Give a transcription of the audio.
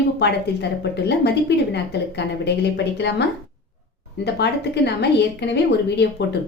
பாடத்தில் தரப்பட்டுள்ள மதிப்பீடு வினாக்களுக்கான விடைகளை படிக்கலாமா? இந்த பாடத்துக்கு நாம ஏற்கனவே ஒரு வீடியோ போட்டிருக்கோம்.